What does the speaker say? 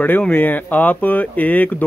पड़े हुए हैं। आप एक दो।